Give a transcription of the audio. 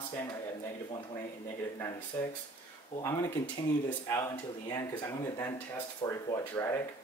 Right, I have negative 128 and negative 96. Well, I'm going to continue this out until the end because I'm going to then test for a quadratic.